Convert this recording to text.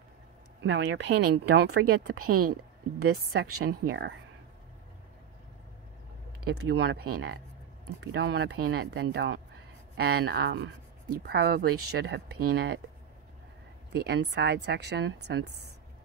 Now when you're painting, don't forget to paint this section here if you want to paint it. If you don't want to paint it, then don't. And you probably should have painted the inside section since